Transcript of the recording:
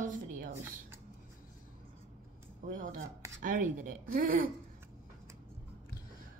Videos. Wait, hold up. I already did it.